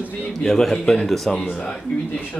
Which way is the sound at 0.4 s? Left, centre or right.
Centre.